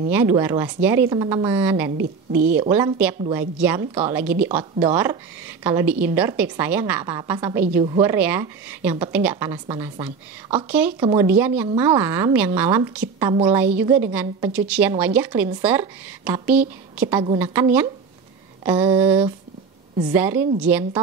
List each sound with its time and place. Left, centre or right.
0.1 s a woman's voice: centre
2.0 s a woman's voice: right
2.7 s a woman's voice: centre
18.6 s mantra: centre
18.9 s a woman's voice: centre